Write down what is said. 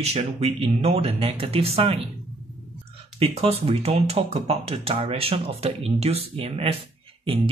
We ignore the negative sign because we don't talk about the direction of the induced EMF in.